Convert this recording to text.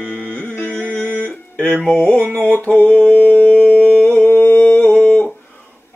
獲物と。